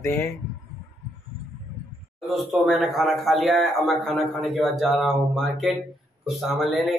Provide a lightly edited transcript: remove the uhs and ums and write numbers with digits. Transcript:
हैं। दोस्तों मैंने खाना खा लिया है। अब मैं खाना खाने के बाद जा रहा हूँ मार्केट कुछ सामान लेने।